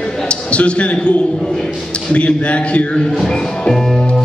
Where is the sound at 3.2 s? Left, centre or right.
Centre.